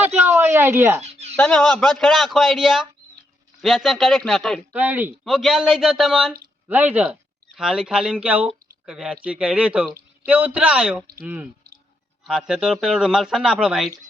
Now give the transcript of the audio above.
ચો વળી આઈડિયા? તમે હોભળો જ ખરા આખો આઈડિયા. વેચાણ કરે કે ના કરે? કઈડી. હું ઘેર લઈ જાઉં તમને. લઈ જા. ખાલી ખાલી એમ કેવું કે વેચી કરી તો તે ઉતરાયો. હાથે તો પેલો રૂમાલ છે ને આપણો વ્હાઈટ.